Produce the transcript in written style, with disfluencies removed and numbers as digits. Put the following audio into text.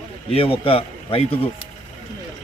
ఏ ఒక్క రైతుకు.